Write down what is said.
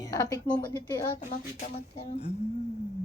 Apit mo mo dito ah, makita mo.